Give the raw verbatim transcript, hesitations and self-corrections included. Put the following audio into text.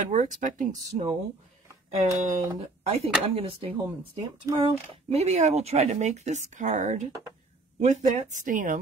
We're expecting snow, and I think I'm gonna stay home and stamp tomorrow. Maybe I will try to make this card with that stamp.